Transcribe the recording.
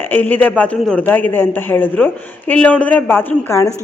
ಇಲ್ಲಿದೆ ಬಾತ್ರೂಮ್, ದೊಡ್ಡದಾಗಿದೆ ಅಂತ ಹೇಳಿದ್ರು. ಇಲ್ಲಿ ನೋಡಿದ್ರೆ ಬಾತ್ರೂಮ್ ಕಾಣಿಸ್ಲಿಲ್ಲ.